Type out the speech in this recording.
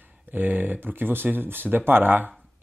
para o que você se deparar.